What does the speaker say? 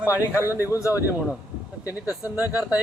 पाणी खालनं निघून जाऊ दे म्हणून, पण त्यांनी तसं न करता.